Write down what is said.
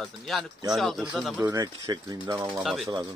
Lazım. Yani kuş aldığınız Yani kuşun adamın dönek şeklinden anlaması lazım.